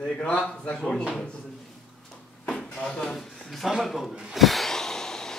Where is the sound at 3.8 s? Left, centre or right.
Centre.